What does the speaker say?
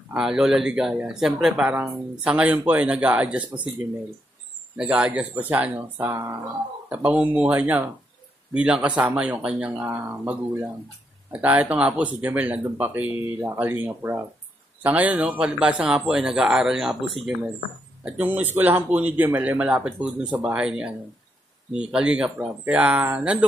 Lola Ligaya. Siyempre parang sa ngayon po ay nag-a-adjust pa si Jemel. Nag-a-adjust pa siya, no, sa pamumuhay niya bilang kasama yung kanyang magulang. At ito nga po si Jemel nandun pa kay Kalingap Rab. Sa ngayon, no, palibasa nga po ay nag-aaral nga po si Jemel. At yung eskwelahan po ni Jemel ay malapit po dun sa bahay ni Kalingap Rab. Kaya nandun